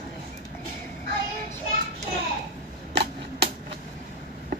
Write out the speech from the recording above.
我要 check it。